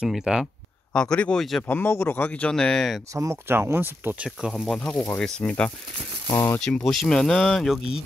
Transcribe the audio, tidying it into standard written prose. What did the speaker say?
아, 그리고 이제 밥 먹으러 가기 전에 삽목장 온습도 체크 한번 하고 가겠습니다. 지금 보시면은 여기.